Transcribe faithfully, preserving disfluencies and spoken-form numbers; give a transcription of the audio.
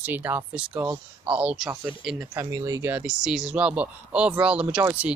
Our first goal at Old Trafford in the Premier League uh, this season as well. But overall, the majority.